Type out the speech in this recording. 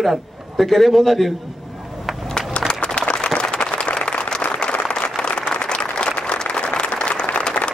Te queremos, Daniel.